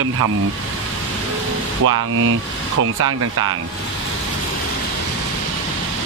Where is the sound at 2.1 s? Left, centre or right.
Right.